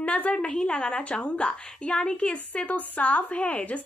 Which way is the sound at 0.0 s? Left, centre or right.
Left.